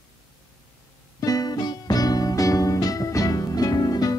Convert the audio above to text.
(no speech)